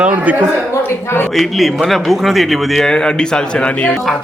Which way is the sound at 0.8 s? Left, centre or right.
Left.